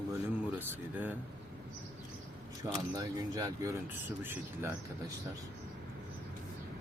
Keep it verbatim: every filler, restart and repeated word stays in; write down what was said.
Bölüm burasıydı. Şu anda güncel görüntüsü bu şekilde arkadaşlar.